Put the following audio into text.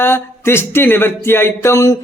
திஷ்டி நிவர்த்தியைத்தம்.